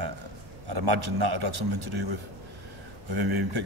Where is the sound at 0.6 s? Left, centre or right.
Right.